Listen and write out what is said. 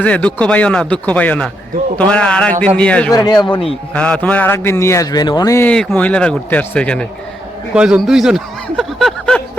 দুঃখ পাইও না, দুঃখ পাইও না, তোমার আর একদিন নিয়ে আসবো। হ্যাঁ, তোমার আর একদিন নিয়ে আসবেন। অনেক মহিলারা ঘুরতে আসছে এখানে। কয়জন? দুইজন।